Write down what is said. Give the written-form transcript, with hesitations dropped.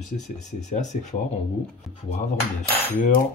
C'est assez fort en goût. Le poivre, bien sûr.